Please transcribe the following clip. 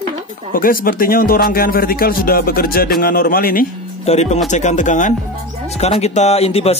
Oke, sepertinya untuk rangkaian vertikal sudah bekerja dengan normal ini dari pengecekan tegangan. Sekarang kita intip hasil.